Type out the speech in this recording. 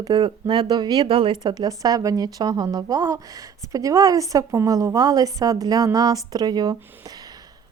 не довідалися для себе нічого нового. Сподіваюся, помилувалися для настрою.